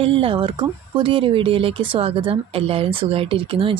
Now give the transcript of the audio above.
എല്ലാവർക്കും പുതിയൊരു വീഡിയോയിലേക്ക് സ്വാഗതം. എല്ലാവരും സുഖമായിട്ടിരിക്കുന്നു.